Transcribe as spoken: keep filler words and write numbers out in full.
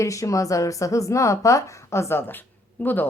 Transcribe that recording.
Derişim azalırsa hız ne yapar? Azalır. Bu da.